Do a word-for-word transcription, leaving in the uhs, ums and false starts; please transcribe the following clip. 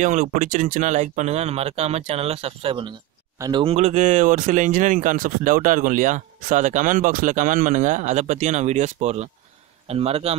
உங்களுக்கு பிடிச்சிருந்துச்சுன்னா லைக் பண்ணுங்கள். அண்ட் மறக்காமல் சேனலை சப்ஸ்கிரைப் பண்ணுங்கள். அண்ட் உங்களுக்கு ஒரு சில இன்ஜினியரிங் கான்செப்ட்ஸ் டவுட்டாக இருக்கும் இல்லையா, ஸோ அதை கமெண்ட் பாக்ஸில் கமெண்ட் பண்ணுங்கள். அதை பற்றியும் நான் வீடியோஸ் போடுறேன். அண்ட் மறக்காமல்.